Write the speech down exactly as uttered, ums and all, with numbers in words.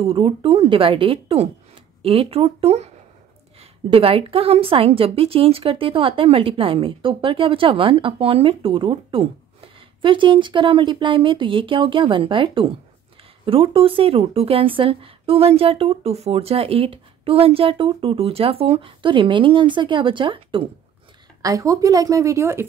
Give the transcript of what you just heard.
Two root two divided two, eight root two. Divide का हम sign जब भी चेंज करते हैं तो आता है मल्टीप्लाई में, तो ऊपर क्या बचा वन अपॉन में to root two. फिर चेंज करा मल्टीप्लाई में तो ये क्या हो गया one by two. Root two से root two cancel, two one जा to, to four जा eight, to one जा to, to to जा फोर, तो रिमेनिंग आंसर क्या बचा two. I hope you like my video. If